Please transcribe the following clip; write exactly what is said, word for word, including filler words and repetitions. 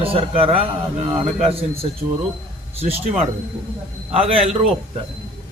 ಸರ್ಕಾರ, ಹಣಕಾಸಿನ ಸಚಿವರು ಸೃಷ್ಟಿ ಮಾಡಬೇಕು. ಆಗ ಎಲ್ಲರೂ ಒಪ್ತಾರೆ.